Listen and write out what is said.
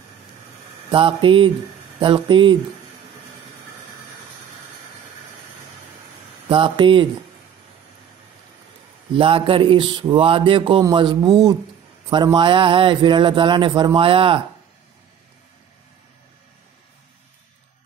ताक़ीद, तलक़ीद, ताक़ीद लाकर इस वादे को मजबूत फरमाया है। फिर अल्लाह ताला ने फरमाया।